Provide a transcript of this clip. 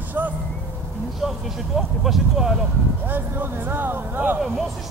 Tu nous chasses, c'est chez toi? T'es pas chez toi alors? Eh, on est là, on est là. Ouais, moi aussi.